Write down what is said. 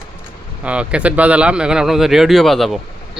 Cassette বাজালাম, এখন আপনাদের radio বাজাবো।